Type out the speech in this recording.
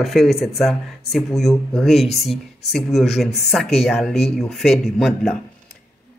Fè resèt sa, se pou yo reyisi, se pou yo jwenn sa ke y ale yo fè demand la.